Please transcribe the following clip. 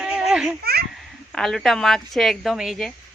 আলুটা মাখছে একদম, এই যে।